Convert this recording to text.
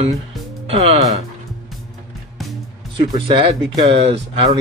Super sad because I don't